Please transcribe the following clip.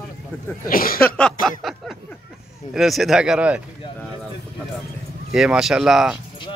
इधर सीधा करो है। ये माशाल्लाह।